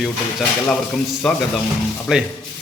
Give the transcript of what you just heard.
YouTube channel എല്ലാവർക്കും സ്വാഗതം. അപ്പളേ.